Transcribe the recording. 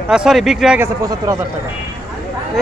Sorry, বিক্রি হয়ে গেছে 75,000 টাকা।